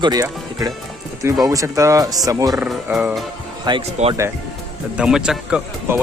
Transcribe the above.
करूया इकडे. तर तुम्ही बघू शकता समोर हा एक स्पॉट आहे, धम्मचक्क.